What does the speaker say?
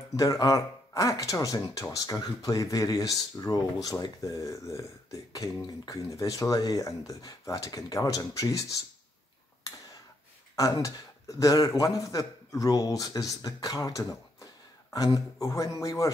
There are actors in Tosca who play various roles, like the King and Queen of Italy and the Vatican Guards and priests. And one of the roles is the cardinal. And when we were